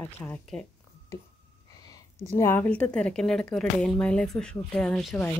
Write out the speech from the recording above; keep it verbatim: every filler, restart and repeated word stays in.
ചായക്ക് കുട്ടി. ഇതിന് രാവിലത്തെ തിരക്കിന്റെ ഇടയ്ക്ക് ഒരു day in my life shoot ചെയ്യാന്ന് വെച്ചാൽ ഭയങ്കര.